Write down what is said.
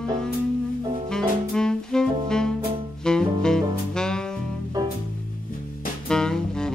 (no speech)